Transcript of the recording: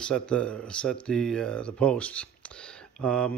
Set the posts.